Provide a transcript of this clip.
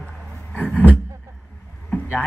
อย่า